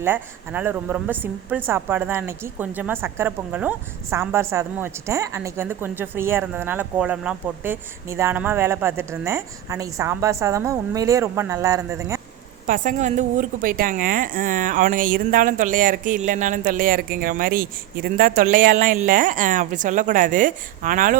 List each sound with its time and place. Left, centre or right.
0.0 s a woman's voice: centre
12.6 s a woman's voice: right